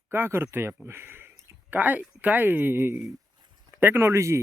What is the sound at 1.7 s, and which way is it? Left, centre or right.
Speech, right.